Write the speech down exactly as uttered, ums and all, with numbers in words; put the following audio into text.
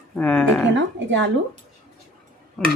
হ্যাঁ। দেখে নাও, এই যে আলু।